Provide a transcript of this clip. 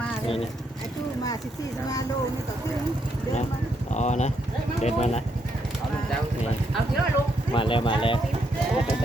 นี่นะ ไอ้ตู้มา 14 15 โลนี่ก็ถึง นะ อ๋อนะ เดินมานะ นี่ มาแล้ว มาแล้ว